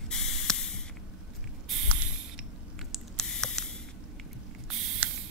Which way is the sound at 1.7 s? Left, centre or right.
Right.